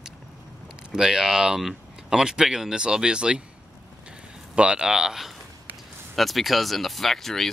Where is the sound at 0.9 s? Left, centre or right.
Centre.